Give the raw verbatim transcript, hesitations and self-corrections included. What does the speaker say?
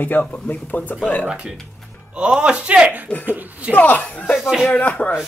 Make it up, make the points up later. Raccoon. Oh shit! Shit. Oh, I hit by my own arrow.